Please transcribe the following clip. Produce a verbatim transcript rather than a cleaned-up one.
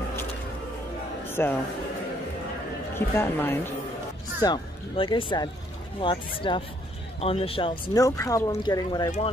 So keep that in mind. So, like I said, lots of stuff on the shelves. No problem getting what I want.